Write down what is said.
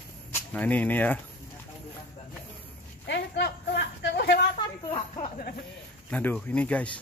Nah, ini ya. Kelewatan kelak. Aduh, ini guys.